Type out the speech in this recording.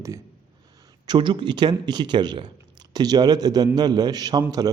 Çocuk iken iki kerre, ticaret edenlerle Şam.